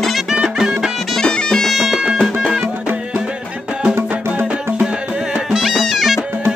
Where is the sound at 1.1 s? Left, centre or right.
Centre.